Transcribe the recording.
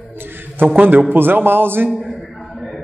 Então, quando eu puser o mouse,